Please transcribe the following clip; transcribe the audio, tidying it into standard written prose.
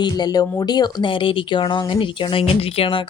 ഇല്ലല്ലോ, മുടി നേരെ ഇരിക്കുകയാണോ അങ്ങനെ ഇരിക്കുകയാണോ ഇങ്ങനെ ഇരിക്കുകയാണോ.